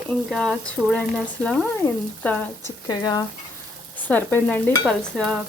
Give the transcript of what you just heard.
ఇంకా చూడండి అసలు ఎంత చిక్కగా సరిపోయిందండి పలుచగా.